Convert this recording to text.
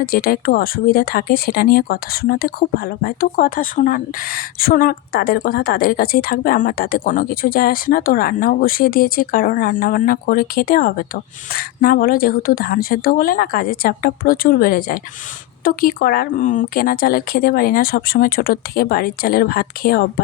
যেটা একটু অসুবিধা থাকে সেটা নিয়ে কথা শোনাতে খুব ভালো পায়। তো কথা শোনাক, তাদের কথা তাদের কাছেই থাকবে, আমার তাতে কোনো কিছু যায় আসে না। তো রান্নাও বসিয়ে দিয়েছি, কারণ রান্না বান্না করে খেতে হবে তো না বলো, যেহেতু ধান সেদ্ধ করলে না কাজের চাপটা প্রচুর বেড়ে যায়। তো কী করার, কেনা চালের খেতে পারি না, সবসময় ছোটোর থেকে বাড়ির চালের ভাত খেয়ে অভ্যাস।